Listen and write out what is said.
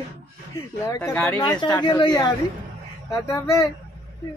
तो गाड़ी भी स्टार्ट हो गया। यार हटा बे।